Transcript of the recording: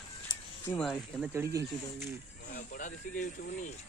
କି ମା, କେନ୍ତା ଚଢ଼ିକି ହେଇଛି ବାବୁ। କଡ଼ା ଦିଶି ହେଇଛୁ ନି।